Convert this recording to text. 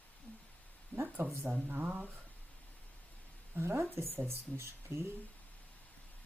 На ковзанах, гратися в сніжки.